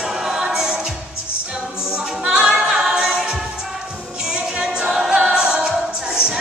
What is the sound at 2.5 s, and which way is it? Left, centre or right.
Music, centre.